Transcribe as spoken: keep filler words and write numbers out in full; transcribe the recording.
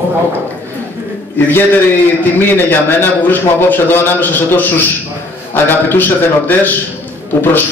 Ιδιαίτερη τιμή είναι για μένα που βρίσκομαι απόψε εδώ ανάμεσα σε τόσους αγαπητούς εθελοντές που προσφέρουν.